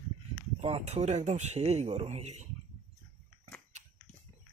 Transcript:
পাথর একদম সেই গরম হয়ে যায়।